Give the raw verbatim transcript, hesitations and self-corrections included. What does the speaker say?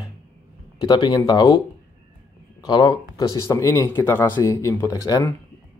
Kita ingin tahu kalau ke sistem ini kita kasih input X N,